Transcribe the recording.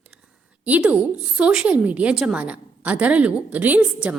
ಇದು social media ಜಮಾನ, ಅದರಲ್ಲೂ reels ಜಮಾನ.